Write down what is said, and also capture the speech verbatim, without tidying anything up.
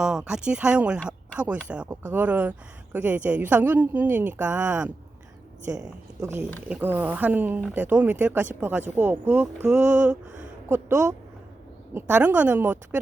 같이 사용을 하, 하고 있어요. 그거를 그게 이제 유산균이니까 이제 여기 이거 하는데 도움이 될까 싶어 가지고 그, 그, 그것도 다른 거는 뭐 특별.